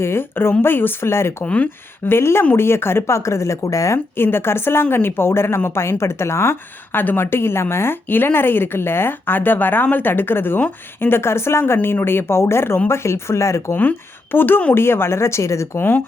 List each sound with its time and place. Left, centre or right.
0.0 s speech: left
1.5 s speech: left
2.0 s speech: left
3.9 s speech: left
14.3 s speech: left
15.8 s speech: left